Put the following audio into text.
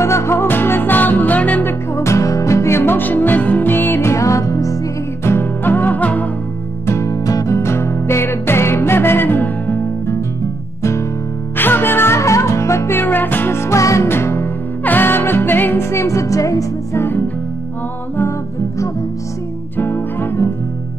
The hopeless, I'm learning to cope with the emotionless mediocrity. Oh, day-to-day living. How can I help but be restless when everything seems so tasteless and all of the colors seem to have